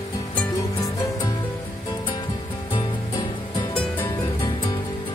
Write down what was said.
Dove sta?